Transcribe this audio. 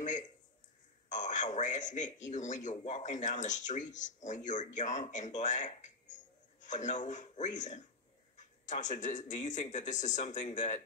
Harassment, even when you're walking down the streets, when you're young and black, for no reason. Tasha, do you think that this is something that